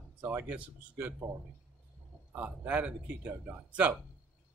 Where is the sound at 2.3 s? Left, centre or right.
Right.